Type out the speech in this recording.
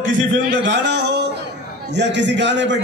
किसी फिल्म का गाना हो या किसी गाने पर।